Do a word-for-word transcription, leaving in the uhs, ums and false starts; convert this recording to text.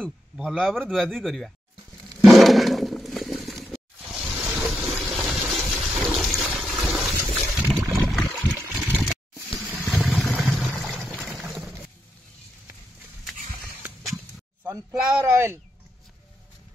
ଭଲ ଭାବରେ ଧୁଆଧୁଇ କରିବା। Sunflower oil.